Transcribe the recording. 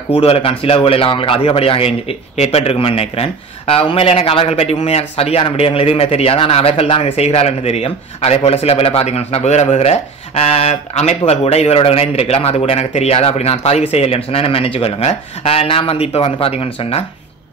கூடுதலுக்கான செலவுகள் எல்லாம் அவங்களுக்கு அதிகப்படியாக ஏற்பட்டிருக்கும்னு நினைக்கிறேன். உண்மையில எனக்கு அவர்கள் பற்றி உண்மையாக சரியான விடயங்கள் எதுவுமே தெரியாது. ஆனால் அவர்கள் தான் இதை செய்கிறார்கள் தெரியும். அதே போல் சில பேர் பார்த்தீங்கன்னு சொன்னால் வேறு வேறு அமைப்புகள் கூட இதுவரோட இணைந்திருக்கலாம். அது கூட எனக்கு தெரியாது. அப்படி நான் பதிவு செய்யலைன்னு சொன்னால் என்ன மன்னிச்சுக்கொள்ளுங்க. நான் வந்து இப்போ வந்து பார்த்தீங்கன்னு சொன்னால்.